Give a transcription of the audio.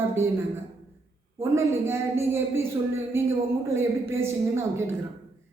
அப்படின்னாங்க. ஒன்றும் இல்லைங்க, நீங்கள் எப்படி சொல்லு, நீங்கள் உங்கள் வீட்டில் எப்படி பேசுவீங்கன்னு அவன் கேட்டுக்கிறான்.